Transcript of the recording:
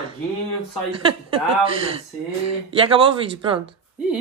Só ir pro hospital e nascer. E acabou o vídeo, pronto.